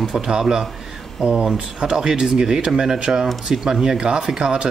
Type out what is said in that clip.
Komfortabler. Und hat auch hier diesen Gerätemanager, sieht man hier Grafikkarte.